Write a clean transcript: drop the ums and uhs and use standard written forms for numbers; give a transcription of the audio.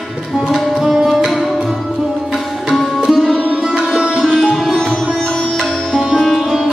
(no speech)